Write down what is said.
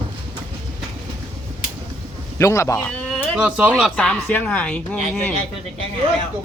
ลงละบ่ รอบสองรอบสามเสียงหายห้องแห้ง ยายช่วยจะแก้งานแล้ว